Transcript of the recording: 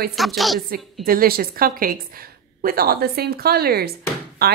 Some delicious, delicious cupcakes with all the same colors. I